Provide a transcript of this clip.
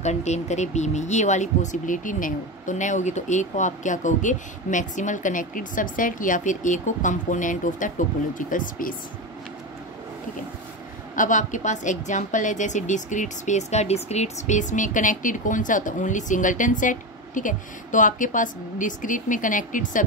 Contain करे B में, ये वाली पॉसिबिलिटी नहीं हो। तो नहीं होगी तो ए को आप क्या कहोगे, maximal connected subset, या फिर ए को component of the topological space. ठीक है, अब आपके पास एग्जाम्पल है जैसे डिस्क्रीट स्पेस का। डिस्क्रीट स्पेस में कनेक्टेड कौन सा होता है, only singleton set. ठीक है, तो आपके पास डिस्क्रीट में कनेक्टेड सब।